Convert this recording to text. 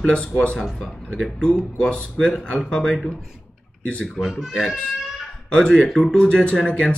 Plus cos alpha, એટલે કે two cos square alpha by two is equal to x. હવે જોઈએ, two two જે છે એને કેન્સલ.